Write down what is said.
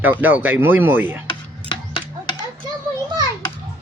Out daw kay Muy Muy. Out, out na, Muy Muy.